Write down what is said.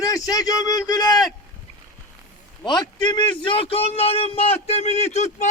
Güneşe gömüldüler. Vaktimiz yok onların mahtemini tutma.